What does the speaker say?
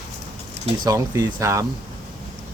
42 43